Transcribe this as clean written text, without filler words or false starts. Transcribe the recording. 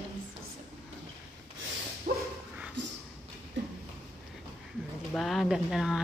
Diba? Ganda ng